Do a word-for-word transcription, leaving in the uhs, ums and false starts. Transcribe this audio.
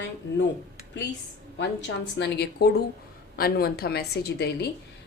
No, please one chance ನನಗೆ ಕೊಡು ಅನ್ನುವಂಥ ಮೆಸೇಜ್ ಇದೆ ಇಲ್ಲಿ.